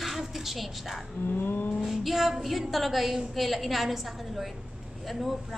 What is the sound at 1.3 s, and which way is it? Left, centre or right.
Vehicle, left.